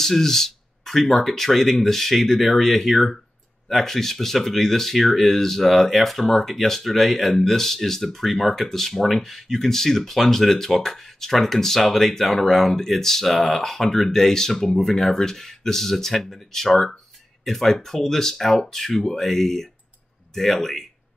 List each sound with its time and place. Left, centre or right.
0.0 s speech: centre